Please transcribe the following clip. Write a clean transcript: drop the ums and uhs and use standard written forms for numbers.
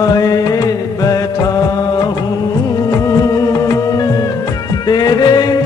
बैठा हूँ तेरे।